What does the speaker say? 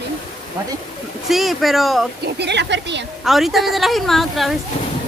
Sí, pero... Que tire la fertilla. Ahorita viene la firma otra vez.